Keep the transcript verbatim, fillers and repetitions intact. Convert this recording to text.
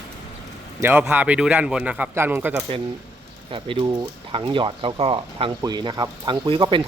เดี๋ยวพาไปดูด้านบนนะครับ ด้านบนก็จะเป็น เอ่อไปดูถังหยอดแล้วก็ถังปุ๋ยนะครับ ถังปุ๋ยก็เป็น